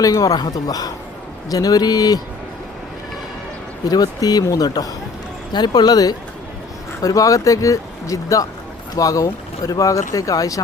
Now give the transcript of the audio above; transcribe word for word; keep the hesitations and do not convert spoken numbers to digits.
അലൈക്കും വറഹമത്തുള്ള. ജനുവരി ഇരുപത്തി മൂന്ന് കേട്ടോ. ഞാനിപ്പോൾ ഉള്ളത് ഒരു ഭാഗത്തേക്ക് ജിദ്ദ ഭാഗവും ഒരു ഭാഗത്തേക്ക് ആയിഷ.